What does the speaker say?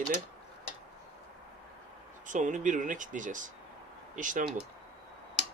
Ile somunu birbirine kilitleyeceğiz. İşlem bu.